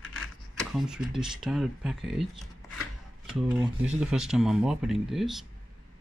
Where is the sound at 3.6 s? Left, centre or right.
Centre.